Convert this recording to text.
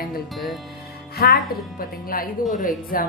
எங்களுக்கு. ஹேட் இருக்கு பார்த்தீங்களா, இது ஒரு எக்ஸாம்பிள்.